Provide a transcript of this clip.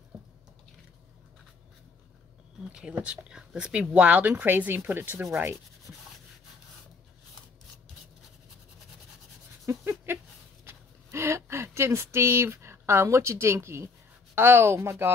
Okay, let's be wild and crazy and put it to the right. Didn't Steve, what you dinky? Oh my God.